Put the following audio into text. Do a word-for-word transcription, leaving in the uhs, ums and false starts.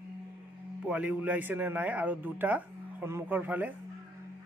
পোৱালি ওলাইছেনে নাই, আৰু দুটা সন্মুখৰ ফালে।